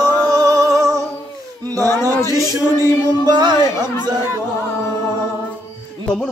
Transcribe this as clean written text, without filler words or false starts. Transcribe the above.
Nono Jisuni mung bai hamjago.